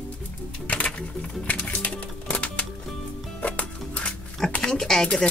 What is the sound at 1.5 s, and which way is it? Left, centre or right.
Music, left.